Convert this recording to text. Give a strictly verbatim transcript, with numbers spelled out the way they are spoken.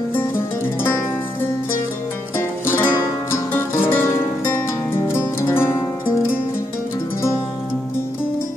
(no speech)